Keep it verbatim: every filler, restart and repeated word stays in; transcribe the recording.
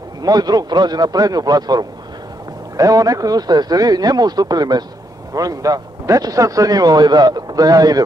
Moj drug prođe na prednju platformu. Evo, neko je ustaje, ste vi njemu ustupili mesto? Molim, da. Gde ću sad sa njim ovaj da, da ja idem?